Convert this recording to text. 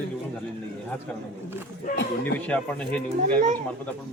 निवडणूक झालेली नाही आहे ह्याच कारणामुळे. दोन्ही विषय आपण हे निवडणूक आयोगाच्या मार्फत आपण.